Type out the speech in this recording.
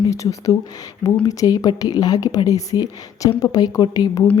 చూస్తూ భూమి చేయి పట్టి లాగి పడేసి చెంపపై కొట్టి భూమి.